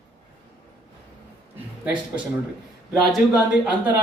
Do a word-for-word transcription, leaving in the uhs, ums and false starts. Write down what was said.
Next question ನೋಡ್ರಿ. ರಾಜೀವ್ ಗಾಂಧಿ ಅಂತಾರಾಷ್ಟ್ರೀಯ.